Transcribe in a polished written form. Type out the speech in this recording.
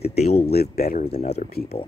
That they will live better than other people.